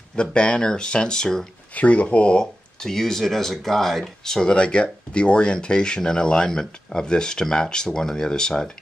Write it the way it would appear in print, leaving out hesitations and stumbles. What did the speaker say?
the banner sensor through the hole to use it as a guide so that I get the orientation and alignment of this to match the one on the other side.